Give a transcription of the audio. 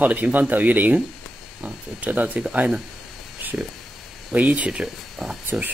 号的平方等于0啊，就知道这个 i 呢是唯一取值啊，就是。